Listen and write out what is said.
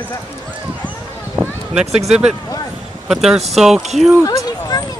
Next exhibit. But they're so cute. Oh, he's coming.